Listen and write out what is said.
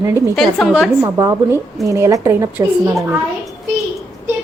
మీకు Tell some words. అర్థమవుతుంది మా బాబుని నేను ఎలా ట్రైన్ అప్ చేస్తున్నాను అనేది. I P.